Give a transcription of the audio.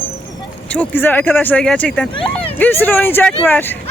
Çok güzel arkadaşlar gerçekten. Bir sürü oyuncak var.